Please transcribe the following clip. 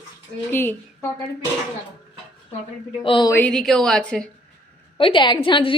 কি? তরকারি পিঠে। তরকারি পিঠে। ও, এইদিকেও আছে। ওই তো এক ঝাঁঝ।